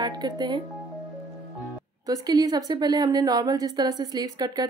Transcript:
Start करते हैं। तो इसके लिए सबसे पहले हमने नॉर्मल जिस तरह से स्लीव्स कट कर।